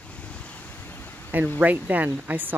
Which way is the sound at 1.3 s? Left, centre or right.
Right.